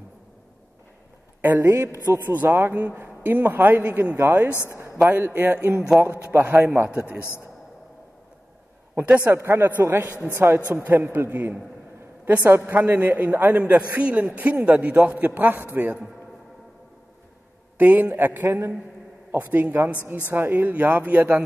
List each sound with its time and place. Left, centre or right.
1.6 s a woman's voice: right
2.3 s a woman's voice: right
4.6 s a sound: right
5.2 s a woman's voice: right
8.9 s a woman's voice: right
9.3 s a woman's voice: right
17.7 s a woman's voice: right